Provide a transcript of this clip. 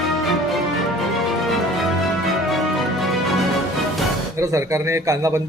केंद्र सरकारने कांदा बंदी.